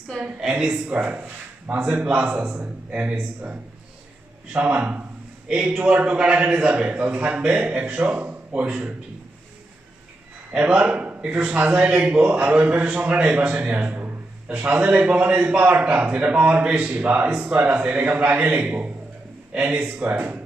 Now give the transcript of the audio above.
N square, মাঝে plus আছে, N square সমান এই 2 আর 2 কাটাকাটি যাবে, তাহলে থাকবে 165। এবার একটু সাজায় লিখবো আর ওই পাশের সংখ্যাটা এই পাশে নিয়ে আসবো। তো সাজায় লিখবো মানে এই পাওয়ারটা, যেটা পাওয়ার বেশি বা স্কয়ার আছে, এটাকে আমরা আগে লিখবো, এন স্কয়ার।